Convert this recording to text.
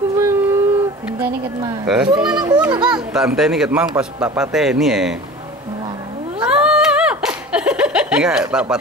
Enteni ket mang. Hah? Tak enteni ket mang pas tak pateni ya. Enggak, tak.